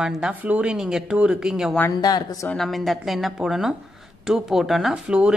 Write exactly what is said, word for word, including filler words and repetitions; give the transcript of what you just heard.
One தான். Fluorine இங்கே two இருக்குது, இங்கே ஒன் தான் இருக்குது. ஸோ நம்ம இந்த இடத்துல என்ன போடணும்? டூ போட்டோன்னா ஃப்ளூரின்.